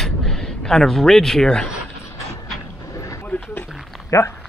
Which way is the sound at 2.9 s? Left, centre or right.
Left.